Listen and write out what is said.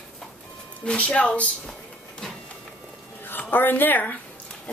The shells are in there.